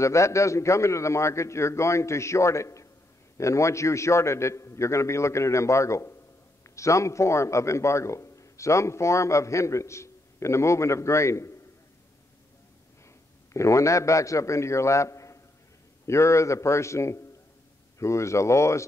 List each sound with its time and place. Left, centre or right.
0.0 s a man's voice: left
13.5 s a man's voice: left